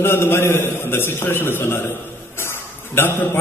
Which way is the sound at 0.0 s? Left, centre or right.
Left.